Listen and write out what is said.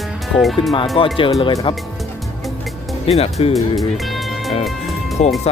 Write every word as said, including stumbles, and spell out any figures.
โผล่ขึ้นมาก็เจอเลยนะครับ นี่นะคือ เอ่อโครงสร้าง